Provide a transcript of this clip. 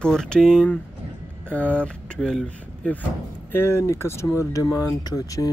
14 or 12. If any customer demand to change.